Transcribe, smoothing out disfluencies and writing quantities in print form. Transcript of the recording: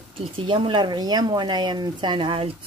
3 أيام ولا 4 أيام وانايا ممتنعه على.